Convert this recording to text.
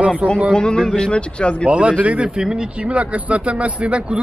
Tamam, konunun dışına çıkacağız gitgide şimdi. Vallahi direkt de filmin ilk 20 dakikası zaten ben sinirden.